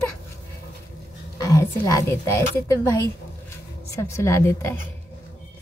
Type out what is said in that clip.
सुला देता है ऐसे तो भाई, सब सुला देता है।